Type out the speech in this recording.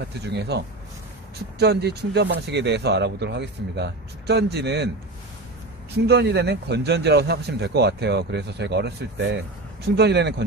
파트 중에서 축전지 충전 방식에 대해서 알아보도록 하겠습니다. 축전지는 충전이 되는 건전지라고 생각하시면 될 것 같아요. 그래서 저희가 어렸을 때 충전이 되는